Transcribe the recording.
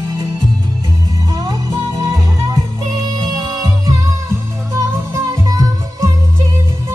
Apalah artinya kau tanamkan cinta.